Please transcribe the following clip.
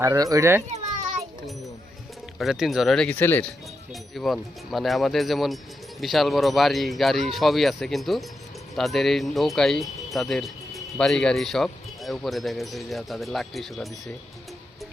আর ওইটা তিনজন। ওইটা কি ছেলের জীবন? মানে আমাদের যেমন বিশাল বড় বাড়ি গাড়ি সবই আছে, কিন্তু তাদের এই নৌকাই তাদের বাড়ি গাড়ি সব। উপরে দেখা যাচ্ছে যে তাদের লাকড়ি শুকা দিছে।